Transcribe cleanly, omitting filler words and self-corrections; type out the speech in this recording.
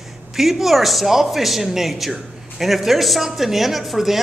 People are selfish in nature. And if there's something in it for them,